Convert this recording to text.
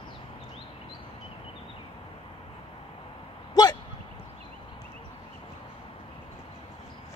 What?